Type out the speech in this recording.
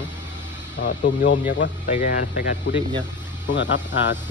Tôm nhôm nha các bác, tay ga này, tay ga cố định nha. Có cả tắt.